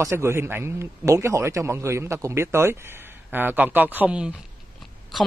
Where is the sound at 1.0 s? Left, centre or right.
Right.